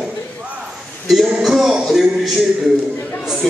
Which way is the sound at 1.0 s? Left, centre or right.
Centre.